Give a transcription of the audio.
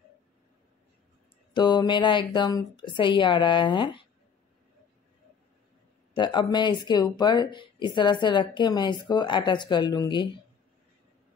तो मेरा एकदम सही आ रहा है। तो अब मैं इसके ऊपर इस तरह से रख के मैं इसको अटैच कर लूँगी।